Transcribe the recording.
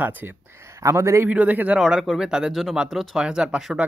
আছে। আমাদের এই ভিডিও দেখে যারা অর্ডার করবে তাদের জন্য মাত্র 6500 টাকা।